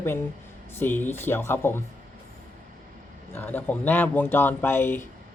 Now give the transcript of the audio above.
เป็นสีเขียวครับผม เดี๋ยวผมแนบวงจรไป